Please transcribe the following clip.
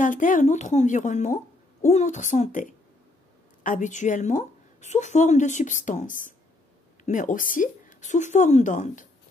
Altèrent notre environnement ou notre santé, habituellement sous forme de substances, mais aussi sous forme d'ondes.